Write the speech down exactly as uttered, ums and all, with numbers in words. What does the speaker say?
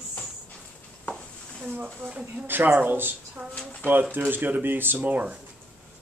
And what, what were the other ones? Charles. Charles. But there's gonna be some more.